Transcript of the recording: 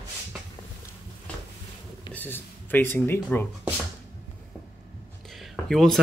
This is facing the road. You also